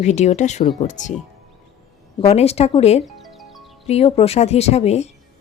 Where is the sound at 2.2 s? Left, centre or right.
Centre.